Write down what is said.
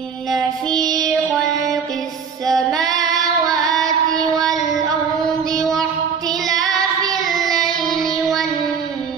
في خلق السماوات والأرض واختلاف الليل.